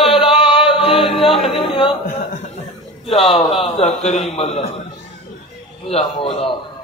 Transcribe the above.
زهرا جي نياڻي آ. يا ڪريم الله، يا مولا.